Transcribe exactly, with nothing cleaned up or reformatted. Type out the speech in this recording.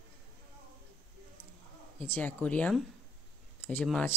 এই যে অ্যাকোরিয়াম, এই যে মাছ।